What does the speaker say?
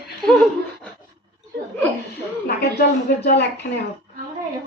নাকের জল মুখের জল একখানে হোক। আমরা।